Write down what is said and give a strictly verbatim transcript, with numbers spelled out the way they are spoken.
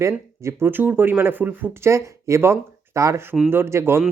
যে প্রচুর পরিমাণে ফুল ফুটছে এবং তার সুন্দর যে গন্ধ।